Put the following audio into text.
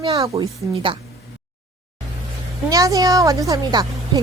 참여하고 있습니다. 안녕하세요. 완전사입니다.